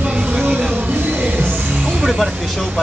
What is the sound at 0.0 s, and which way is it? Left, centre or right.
Vehicle, right.